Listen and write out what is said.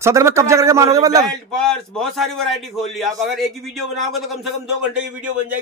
सदर में कब्जा करके मानोगे मतलब? बेल्ट, पर्स, बहुत सारी वैरायटी खोल ली। आप अगर एक ही वीडियो बनाओगे तो कम से कम 2 घंटे की वीडियो बन जाएगी।